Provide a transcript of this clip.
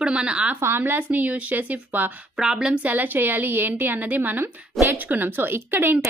ఇప్పుడు మనం ఆ ఫార్ములాస్ని యూజ్ చేసి ప్రాబ్లమ్స్ ఎలా చేయాలి ఏంటి అన్నది మనం నేర్చుకున్నాం. సో ఇక్కడ ఏంటంటే